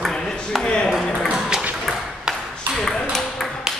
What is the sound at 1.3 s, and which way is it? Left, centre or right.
Ping, centre.